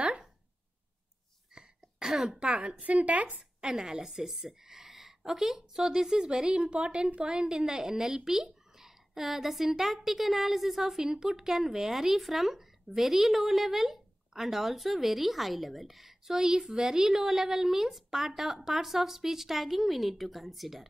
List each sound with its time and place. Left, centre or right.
1.5 s throat clearing: right
2.1 s speech: centre
2.4 s a woman's voice: right
2.8 s a woman's voice: right
3.3 s speech: right
6.6 s a woman's voice: right
7.4 s a woman's voice: right; by 11.0 s centre
11.0 s speech: centre